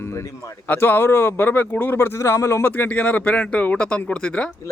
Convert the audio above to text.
Ready ಮಾಡಿ. ಅಥವಾ ಅವರು ಬರ್ಬೇಕು, ಹುಡುಗರು ಬರ್ತಿದ್ರು, ಆಮೇಲೆ 9 ಗಂಟೆಗೆ ಏನಾರು ಪೇರೆಂಟ್ ಊಟ ತಂದು ಕೊಡ್ತಿದ್ರಾ? ಇಲ್ಲ.